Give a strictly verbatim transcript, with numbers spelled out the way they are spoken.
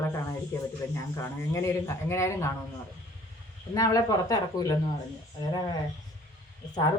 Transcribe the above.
കാണാതിരിക്കാൻ പറ്റില്ല, ഞാൻ കാണും, എങ്ങനെയും എങ്ങനെയായാലും കാണുമെന്ന് പറഞ്ഞു. എന്നാൽ അവളെ പുറത്തിറക്കൂലെന്ന് പറഞ്ഞു. അന്നേരം സാറ്.